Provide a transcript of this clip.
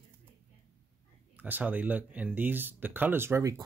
That's how they look. And these, the color's very